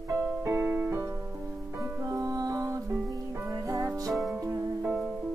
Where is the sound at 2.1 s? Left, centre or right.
Right.